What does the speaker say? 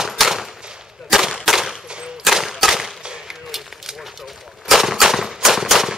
That's what the mills, that's what they do, and it's worked so far.